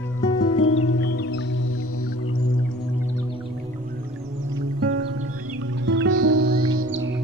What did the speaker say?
(no speech)